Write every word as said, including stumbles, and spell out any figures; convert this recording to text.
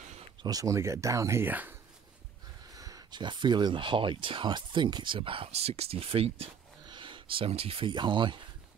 So I just want to get down here. See, I feel in the height. I think it's about sixty feet, seventy feet high.